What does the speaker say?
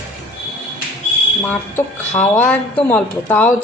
মার তো খাওয়া একদম অল্প, তাও।